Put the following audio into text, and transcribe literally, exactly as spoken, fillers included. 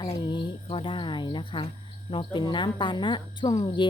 อะไรอย่างนี้ก็ได้นะคะเนาะเป็นน้ำปานะช่วงเย็น